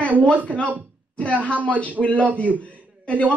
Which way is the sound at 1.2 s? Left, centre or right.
Left.